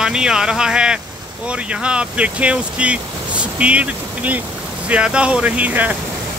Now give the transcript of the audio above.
पानी आ रहा है और यहाँ आप देखें उसकी स्पीड कितनी ज़्यादा हो रही है।